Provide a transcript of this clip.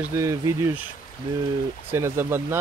De vídeos de cenas abandonadas.